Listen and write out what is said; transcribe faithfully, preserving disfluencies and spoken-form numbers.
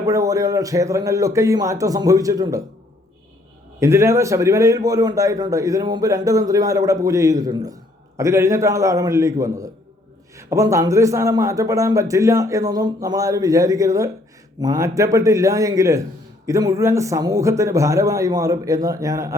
പോലെയുള്ള ക്ഷേത്രങ്ങളിലൊക്കെ ഈ മാറ്റം സംഭവിച്ചിട്ടുണ്ട്. എന്തിനേറെ ശബരിമലയിൽ പോലും ഉണ്ടായിട്ടുണ്ട്. ഇതിനു മുമ്പ് രണ്ട് തന്ത്രിമാരവിടെ പൂജ ചെയ്തിട്ടുണ്ട്. അത് കഴിഞ്ഞിട്ടാണ് താഴമണിലേക്ക് വന്നത്. അപ്പം തന്ത്രി സ്ഥാനം മാറ്റപ്പെടാൻ പറ്റില്ല എന്നൊന്നും നമ്മളാരും വിചാരിക്കരുത്. മാറ്റപ്പെട്ടില്ല എങ്കിൽ ഇത് മുഴുവൻ സമൂഹത്തിന് ഭാരമായി മാറും എന്ന് ഞാൻ.